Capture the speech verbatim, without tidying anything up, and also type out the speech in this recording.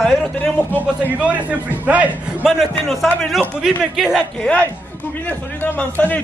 Tenemos pocos seguidores en freestyle. Mano, este no sabe, loco, dime qué es la que hay. Tú vienes oliendo una manzana y